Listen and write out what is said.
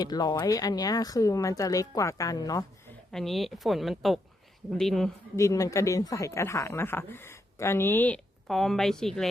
700อันนี้คือมันจะเล็กกว่ากันเนาะอันนี้ฝนมันตกดินมันกระเด็นใส่กระถางนะคะ อันนี้ฟอร์มใบฉีก